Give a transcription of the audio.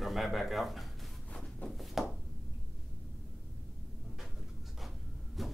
Our mat back out.